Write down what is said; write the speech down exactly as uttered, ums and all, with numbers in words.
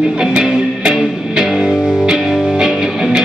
(no speech)